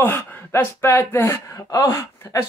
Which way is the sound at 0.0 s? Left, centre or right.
Left.